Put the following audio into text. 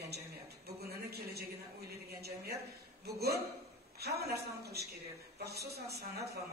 Jamiyat, bugunini, kelajagini o'ylaydigan jamiyat bugun hamma narsani qilish kerak va xususan san'at va.